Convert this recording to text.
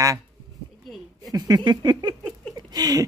Cái gì?